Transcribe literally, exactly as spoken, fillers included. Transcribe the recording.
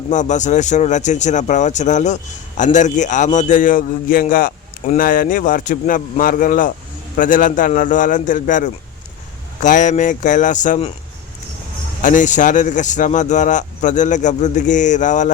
బసవేశ్వరుడు రచించిన ప్రవచనాలు అందరికీ ఆమోదయోగ్యంగా ఉన్నాయని, వారు చూపిన మార్గంలో ప్రజలంతా నడవాలని తెలిపారు. కాయమే కైలాసం అని, శారీరక శ్రమ ద్వారా ప్రజలకు అభివృద్ధికి రావాలని.